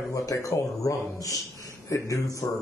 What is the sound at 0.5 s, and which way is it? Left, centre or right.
A man's voice, left.